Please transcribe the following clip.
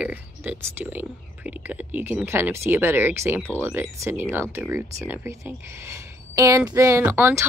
That's doing pretty good. You can kind of see a better example of it sending out the roots and everything. And then on top